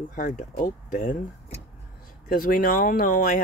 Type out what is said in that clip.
Hard to open, because we all know I